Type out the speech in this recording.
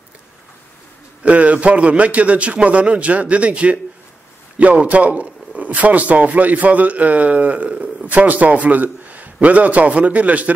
Pardon, Mekke'den çıkmadan önce dedin ki ya farz tavafla farz tavafla veda tavafını birleştir.